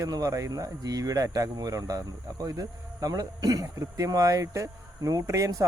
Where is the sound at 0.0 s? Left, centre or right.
Right.